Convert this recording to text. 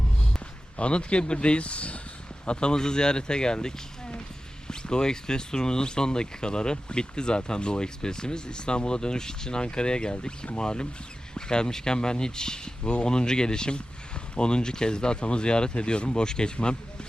Anıtkabir'deyiz. Atamızı ziyarete geldik. Evet. Doğu Ekspres turumuzun son dakikaları. Bitti zaten Doğu Ekspres'imiz. İstanbul'a dönüş için Ankara'ya geldik malum. Gelmişken ben hiç bu 10. gelişim, 10. kez de atamı ziyaret ediyorum. Boş geçmem.